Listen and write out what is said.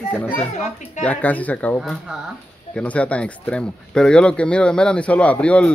Que no sea, ya casi se acabó, pues. Ajá. Que no sea tan extremo. Pero yo lo que miro de Melanie solo abrió.